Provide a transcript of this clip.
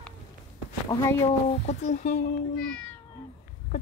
おはよう、こつん。